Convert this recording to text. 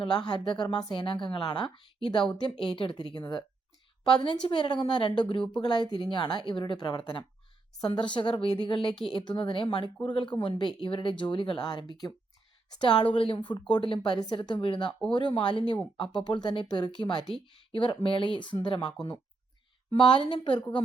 ഹരിതകർമ്മ സേനാംഗങ്ങളാണ് ഈ ദൗത്യം ഏറ്റെടുത്തിരിക്കുന്നത്. 15 പേരടങ്ങുന്ന രണ്ട് ഗ്രൂപ്പുകളായി തിരിഞ്ഞാണ് ഇവരുടെ പ്രവർത്തനം. സന്ദർശകർ വേദികളിലേക്ക് എത്തുന്നതിന് മണിക്കൂറുകൾക്ക് മുൻപേ ഇവരുടെ ജോലികൾ ആരംഭിക്കും. സ്റ്റാളുകളിലും ഫുഡ് കോർട്ടിലും പരിസരത്തും വീഴുന്ന ഓരോ മാലിന്യവും അപ്പപ്പോൾ തന്നെ പെറുക്കി മാറ്റി ഇവർ മേളയെ സുന്ദരമാക്കുന്നു. മാലിന്യം പെറുക്കുക.